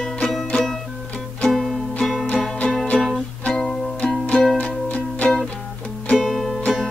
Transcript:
(no speech)